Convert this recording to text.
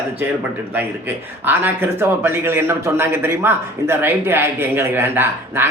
அது செயல்பட்டு தான் இருக்குது. ஆனால் கிறிஸ்தவ பள்ளிகள் என்ன சொன்னாங்க தெரியுமா? இந்த ரைட்டு ஆக்ட் எங்களுக்கு வேண்டாம், நாங்கள்.